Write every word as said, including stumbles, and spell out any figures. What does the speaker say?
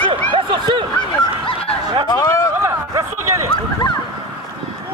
Resul sür. Resul, Resul geliyor.